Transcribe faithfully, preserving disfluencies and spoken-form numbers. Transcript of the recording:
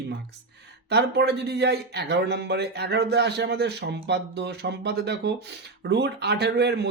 Marks. তারপরে যদি যাই এগারো নম্বরে, এগারোতে আসে আমাদের সম্পাদ্য। সম্পাদ্য দেখো, রুট আঠেরো এর।